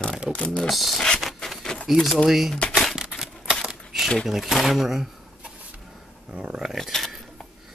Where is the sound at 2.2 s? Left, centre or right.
Centre.